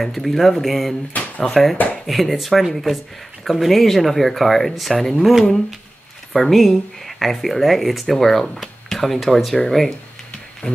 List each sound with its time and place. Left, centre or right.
0.0 s speech: centre
1.1 s a sound: left
1.4 s speech: centre
6.3 s speech: centre